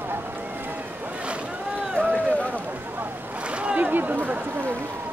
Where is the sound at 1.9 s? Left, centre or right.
Right.